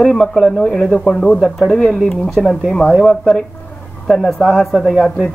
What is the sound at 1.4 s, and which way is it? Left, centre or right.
Speech, centre.